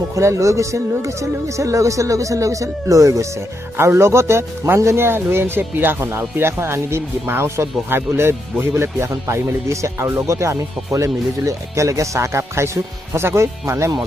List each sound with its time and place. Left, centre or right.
0.1 s speech: right
3.7 s speech: right